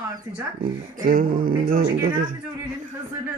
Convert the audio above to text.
Artacak. Bu Meteoroloji Genel Müdürlüğü'nün hazırladığı.